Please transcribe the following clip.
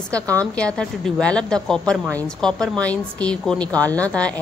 इसका काम क्या था? To develop the copper mines, copper mines की को निकालना था।